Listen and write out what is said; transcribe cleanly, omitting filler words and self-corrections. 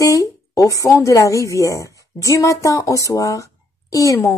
au fond de la rivière. Du matin au soir, il